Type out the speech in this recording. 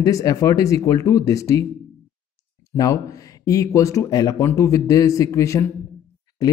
This effort is equal to this T. Now E equals to L upon 2 with this equation. Clear?